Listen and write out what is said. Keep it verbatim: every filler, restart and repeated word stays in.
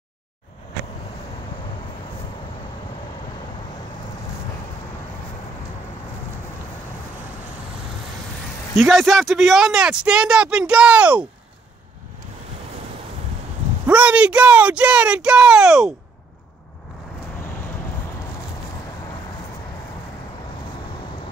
You guys have to be on that. Stand up and go! Remy, go! Janet, go!